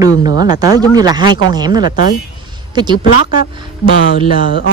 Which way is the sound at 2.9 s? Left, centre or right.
Left.